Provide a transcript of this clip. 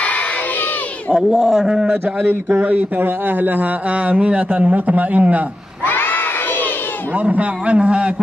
اللهم اجعل الكويت وأهلها آمنة مطمئنة، وارفع عنها.